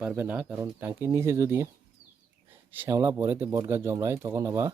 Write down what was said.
পারবে না, কারণ ট্যাঙ্কির নিচে যদি শ্যাওলা পড়ে তো বটগাছ জমরায়, তখন আবার।